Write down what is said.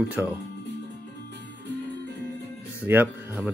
So, yep, I'm a